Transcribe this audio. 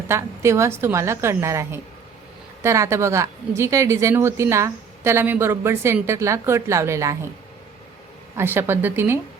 तेव्हाच तुम्हाला कळणार आहे. तर आता बघा, जी काही डिझाईन होती ना, त्याला मी बरोबर सेंटरला कट लावलेला आहे अशा पद्धतीने.